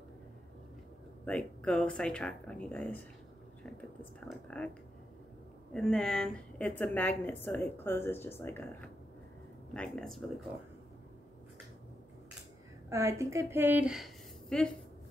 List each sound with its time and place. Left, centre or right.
1.2 s speech: centre
5.7 s a woman's voice: centre
12.9 s a woman's voice: centre